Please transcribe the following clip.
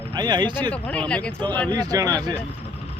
અહીંયા હશે જ, પણ મેં કીધું 20 જણા છે.